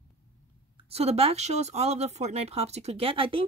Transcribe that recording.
So the back shows all of the Fortnite pops you could get. I think